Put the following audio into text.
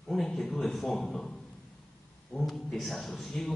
Una inquietud de fondo, un desasosiego.